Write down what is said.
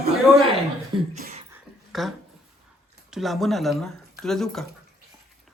का तू लांबून आला ना, तुला देऊ का?